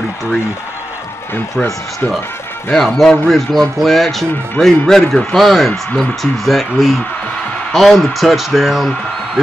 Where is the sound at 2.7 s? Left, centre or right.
Centre.